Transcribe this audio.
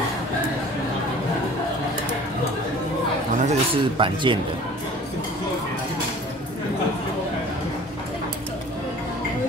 那这个是板腱的。